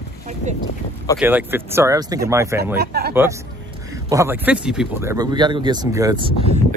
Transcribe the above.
Like 50. Okay, like 50. Sorry, I was thinking my family. Whoops. We'll have like 50 people there, but we got to go get some goods. The